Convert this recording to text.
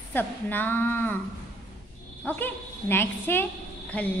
સપના. Okay, next છે.